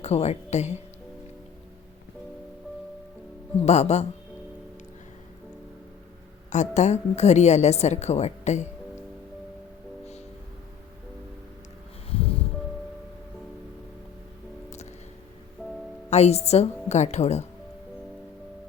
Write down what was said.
वाटतंय. बाबा, आता घरी आल्यासारखं वाटतंय. आईचं गाठोडं.